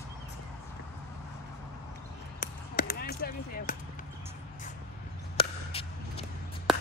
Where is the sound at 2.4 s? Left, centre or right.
Left.